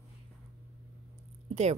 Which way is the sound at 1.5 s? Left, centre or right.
Centre.